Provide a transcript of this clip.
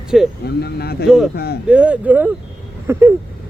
છે. એમને એમ ના થાય. જો. દેખાય. જો.